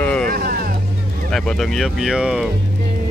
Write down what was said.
Lek bodo ngiyup-ngiyup.